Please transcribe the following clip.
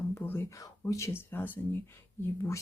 Були очі зв'язані і бусинками.